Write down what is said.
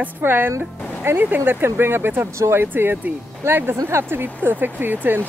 Best friend, anything that can bring a bit of joy to your day. Life doesn't have to be perfect for you to enjoy.